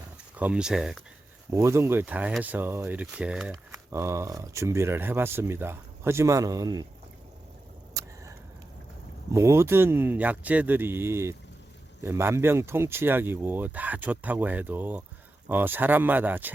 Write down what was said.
검색 모든 걸 다 해서 이렇게 준비를 해봤습니다. 하지만은 모든 약재들이 만병통치약이고 다 좋다고 해도 사람마다.